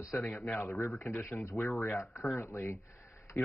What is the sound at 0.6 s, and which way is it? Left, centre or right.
Speech, left.